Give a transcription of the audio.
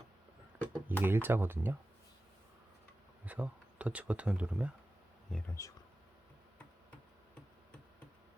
이게 일자거든요. 그래서 터치 버튼을 누르면 이런 식으로.